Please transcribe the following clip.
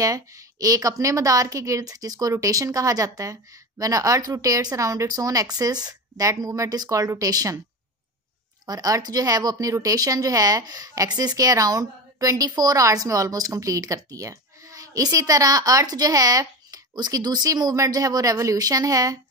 है, एक अपने मदार के गिर्द, जिसको रोटेशन कहा जाता है। When earth rotates around its own axis, that movement is called rotation. और अर्थ जो है वो अपनी रोटेशन जो है एक्सिस के अराउंड 24 आवर्स में ऑलमोस्ट कंप्लीट करती है। इसी तरह अर्थ जो है उसकी दूसरी मूवमेंट जो है वो रेवोल्यूशन है।